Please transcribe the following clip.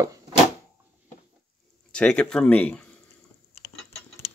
Take it from me.